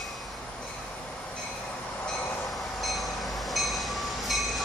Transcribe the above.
(no speech)